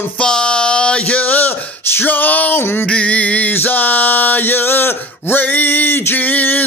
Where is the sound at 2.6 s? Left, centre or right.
Left.